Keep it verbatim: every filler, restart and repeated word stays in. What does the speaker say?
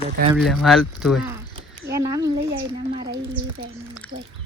એમ હાલતું હોય. હા, એના અમે લઈ આવીને અમારા એ લઈ જાય ને એવું હોય.